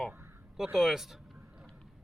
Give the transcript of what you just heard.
O, to jest.